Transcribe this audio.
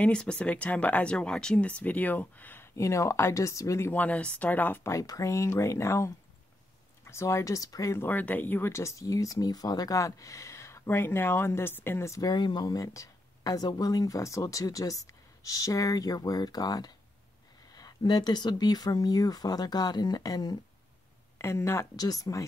Any specific time, but as you're watching this video, you know, I just really want to start off by praying right now. So I just pray, Lord, that you would just use me, Father God, right now in this very moment as a willing vessel to just share your word, God. And that this would be from you, Father God, and not just my